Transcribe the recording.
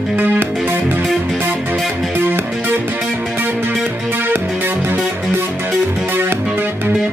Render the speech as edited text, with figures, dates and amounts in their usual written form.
(no speech)